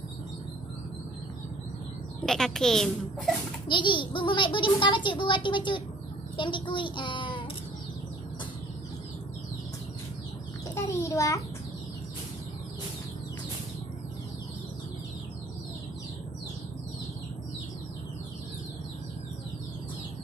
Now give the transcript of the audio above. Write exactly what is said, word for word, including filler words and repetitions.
Bek kakim. Jiji, bu bu mai bu di muka bacut, bu wati bacut. Tem di kui. Ah. Cek tari dua.